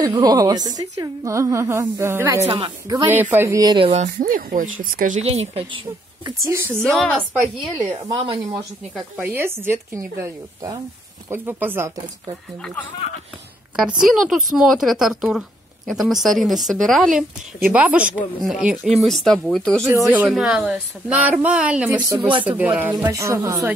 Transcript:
Голос. Нет, это Тёма. Ага, да. Давай, Тёма, говори. Я ей поверила. Не хочет. Скажи, я не хочу. Тише, все у нас поели, мама не может никак поесть, детки не дают, да? Хоть бы позавтракать как-нибудь. Картину тут смотрят, Артур. Это мы с Ариной собирали. И бабушка, и мы с тобой тоже делали. Мало. Нормально мы с тобой собирали. Вот небольшой кусочек.